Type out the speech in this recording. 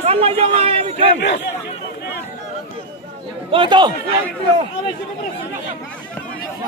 To.